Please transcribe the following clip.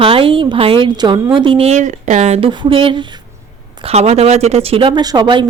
ভাইয়ের জন্মদিনের দুপুরের খাওয়া দাওয়া যেটা ছিল, আমরা সবাই।